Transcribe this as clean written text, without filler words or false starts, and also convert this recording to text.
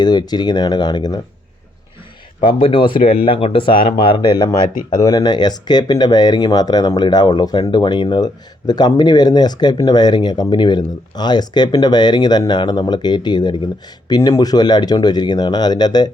ചെയ്ത് വെച്ചിരിക്കുന്നതാണ് കാണിക്കുന്നത്. പമ്പും നോസിലും എല്ലാം കൊണ്ട് സാധനം മാറേണ്ട എല്ലാം മാറ്റി. അതുപോലെ തന്നെ എസ്കേപ്പിന്റെ ബെയറിങ് മാത്രമേ നമ്മൾ ഇടാവുള്ളൂ. ഫ്രണ്ട് പണിയുന്നത് ഇത് കമ്പനി വരുന്ന എസ്കേപ്പിന്റെ ബെയറിങ്ങാണ് കമ്പനി വരുന്നത്. ആ എസ്കേപ്പിന്റെ ബെയറിങ് തന്നെയാണ് നമ്മൾ കയറ്റി ചെയ്ത് അടിക്കുന്നത്. പിന്നും ബുഷും എല്ലാം അടിച്ചുകൊണ്ട് വെച്ചിരിക്കുന്നതാണ്. അതിന്റെ അകത്ത്.